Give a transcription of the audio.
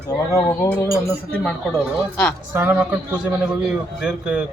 ಅವಾಗ ಒಬ್ಬೊಬ್ರು ಒಂದೊಂದ್ ಸತಿ ಮಾಡ್ಕೊಡೋರು. ಸ್ನಾನ ಮಾಡ್ಕೊಂಡು ಪೂಜೆ ಮನೆಗೆ ಹೋಗಿ ದೇವ್ರ.